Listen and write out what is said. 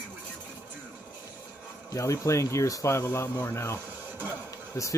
Yeah, I'll be playing Gears 5 a lot more now. This